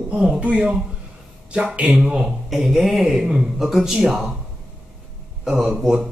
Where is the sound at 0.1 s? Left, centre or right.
Right.